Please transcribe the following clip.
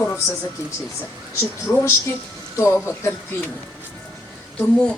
Все закінчиться. Ще трошки того терпіння. Тому.